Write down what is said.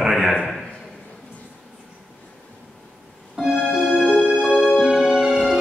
Рояль.